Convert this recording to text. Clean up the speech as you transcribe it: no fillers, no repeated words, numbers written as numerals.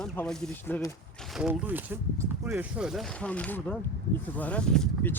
Hava girişleri olduğu için buraya şöyle tam buradan itibaren bir